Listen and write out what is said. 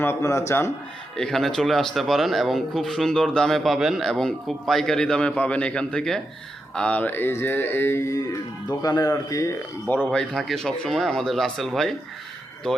আপনারা চান এখানে চলে আসতে পারেন এবং খুব সুন্দর দামে পাবেন এবং খুব পাইকারি দামে পাবেন এখান থেকে। আর এই যে এই দোকানের আর কি বড় ভাই থাকে সবসময়, আমাদের রাসেল ভাই। তো।